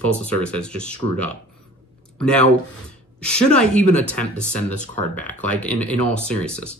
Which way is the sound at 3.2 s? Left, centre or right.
Centre.